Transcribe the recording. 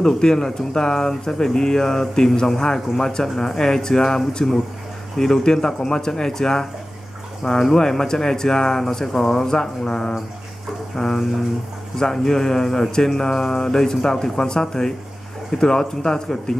Đầu tiên là chúng ta sẽ phải đi tìm dòng 2 của ma trận là E trừ A mũ trừ 1. Thì đầu tiên ta có ma trận E trừ A, và lúc này ma trận E trừ A nó sẽ có dạng là dạng như ở trên đây chúng ta có thể quan sát thấy. Thì từ đó chúng ta sẽ tính.